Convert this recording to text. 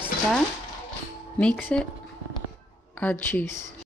Pasta, mix it, add cheese.